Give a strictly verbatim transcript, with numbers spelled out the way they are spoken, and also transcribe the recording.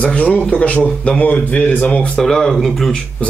Захожу только что домой, в двери замок вставляю, ну, ключ.